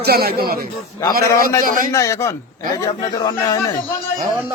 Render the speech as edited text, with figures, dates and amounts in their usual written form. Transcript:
লজ্জা নাই তোমার? আপনারা অন্যায় করেন নাই এখন? এটা কি আপনাদের অন্যায় হয় নাই?